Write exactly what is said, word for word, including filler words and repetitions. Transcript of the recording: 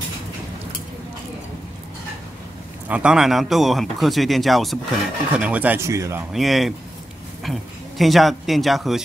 啊，当然了，对我很不客气的店家，我是不可能不可能会再去的啦，因为天下店家和。